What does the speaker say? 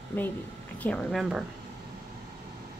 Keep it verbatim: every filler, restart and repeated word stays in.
Maybe. I can't remember.